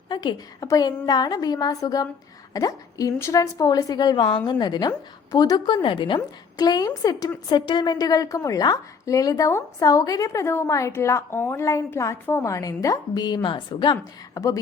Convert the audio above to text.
Okay, അപ്പോൾ എന്താണ് ബീമാ സുഗം? അത് ഇൻഷുറൻസ് പോളിസികൾ വാങ്ങുന്നതിനും പുതുക്കുന്നതിനും ക്ലെയിം സെറ്റിൽമെന്റുകൾക്കുമുള്ള ലളിതവും സൗകര്യപ്രദവുമായിട്ടുള്ള ഓൺലൈൻ പ്ലാറ്റ്ഫോമാണ് എന്ത്? ബീമാ സുഗം. അപ്പോൾ